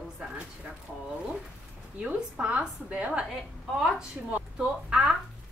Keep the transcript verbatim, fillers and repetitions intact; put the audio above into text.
Usar tiracolo. E o espaço dela é ótimo. Tô